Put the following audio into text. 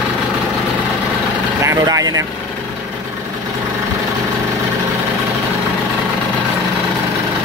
Đang đồ đai nha anh em.